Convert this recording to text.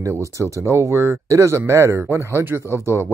it was tilting over. It doesn't matter. 1/100th of the